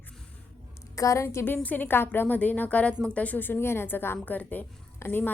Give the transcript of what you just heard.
कारण की भीमसेनी कापडामध्ये नकारात्मकता शोषून घेण्याचं काम करते आणि.